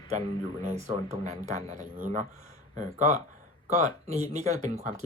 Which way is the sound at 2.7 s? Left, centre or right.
Right.